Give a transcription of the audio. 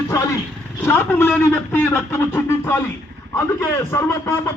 శాపము లేని వ్యక్తి రక్తము చిందించాలి. అందుకే సర్వ పాప.